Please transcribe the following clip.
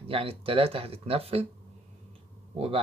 يعني التلاتة هتتنفذ. وبعد.